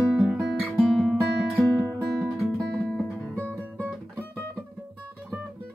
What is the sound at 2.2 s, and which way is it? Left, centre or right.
Music, centre.